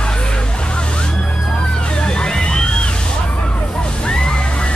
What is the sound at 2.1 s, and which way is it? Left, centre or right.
Slosh, left.